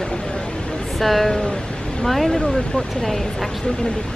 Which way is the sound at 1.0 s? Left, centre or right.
Centre.